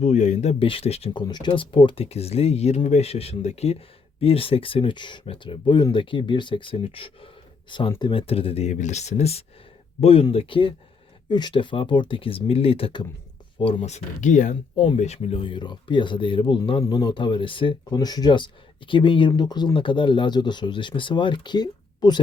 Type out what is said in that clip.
Bu yayında Beşiktaş için konuşacağız. Portekizli 25 yaşındaki 1.83 metre boyundaki, 1.83 santimetre de diyebilirsiniz. Boyundaki 3 defa Portekiz milli takım formasını giyen 15 milyon euro piyasa değeri bulunan Nuno Tavares'i konuşacağız. 2029 yılına kadar Lazio'da sözleşmesi var ki bu